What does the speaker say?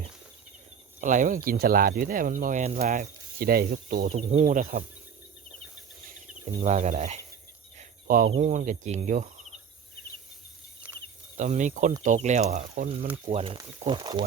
ปลาไหลมันก็กินฉลาดอยู่แต่มันบ่แม่นว่าสิได้ทุกตัวทุกหูนะครับ เห็นว่าก็ได้ พอหูมันก็จริงอยู่ ตอนมีคนตกแล้วอ่ะ คนมันกวนโคตรกวน